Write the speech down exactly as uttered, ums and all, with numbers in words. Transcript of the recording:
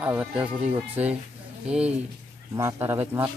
হাজার টাকা চুরি করছে। এই মাতারা বাইত মাত।